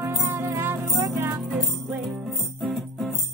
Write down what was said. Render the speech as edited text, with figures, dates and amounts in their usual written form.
How did it work out this way?